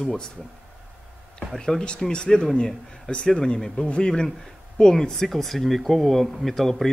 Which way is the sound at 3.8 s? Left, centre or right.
Left.